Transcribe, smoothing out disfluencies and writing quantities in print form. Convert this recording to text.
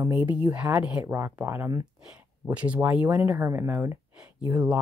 Maybe you had hit rock bottom, which is why you went into hermit mode. You